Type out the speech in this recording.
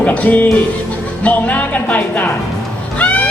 กับที่ มองหน้ากันไปจ้ะ